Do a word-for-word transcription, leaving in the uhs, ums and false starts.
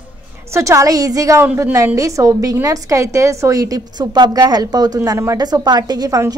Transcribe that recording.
So చాలా ఈజీగా ఉంటుందండి. సో బిగినర్స్కి అయితే సో ఈ టిప్ సూపర్గా హెల్ప్ అవుతుంది అనమాట. సో పార్టీకి ఫంక్షన్.